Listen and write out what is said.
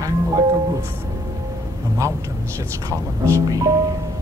Hang like a roof, the mountains its columns be.